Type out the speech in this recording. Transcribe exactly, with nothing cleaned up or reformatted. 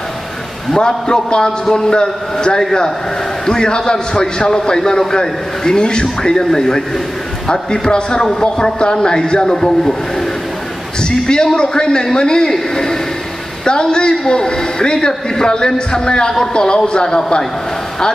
মাত্র পাঁচ ঘন্টা জায়গা দুই হাজার ছয় সাল পাইমানকায় তিনি ইস্যু খাইনান নাই হয়তো। আর তিপ্রাসার বখরক তা নাই জানো বঙ্গ সিপিএম রখাই নাই মানি তাঙ্গै গ্রেটার তিপ্রাল্যান্ড সান্নাই আগরতলাও জায়গা পায়। আর।